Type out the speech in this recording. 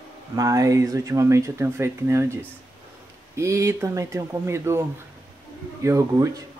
Mas ultimamente eu tenho feito que nem eu disse. E também tenho comido iogurte.